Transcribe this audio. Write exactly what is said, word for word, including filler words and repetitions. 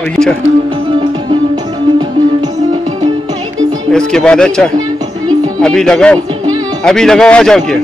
अच्छा, इसके बाद अच्छा अभी लगाओ, अभी लगाओ, आ जाओगे।